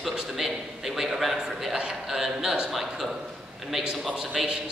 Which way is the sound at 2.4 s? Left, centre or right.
Right.